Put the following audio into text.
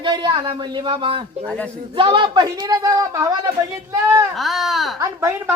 घरी आला म्हणले बाबा. जेव्हा बहिणीनं जेव्हा भावाला बघितलं आणि बहीण.